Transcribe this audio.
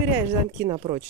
Проверяешь замки на прочность.